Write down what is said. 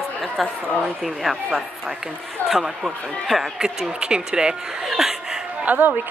That's the only thing they have left, so I can tell my boyfriend, good thing we came today. Although we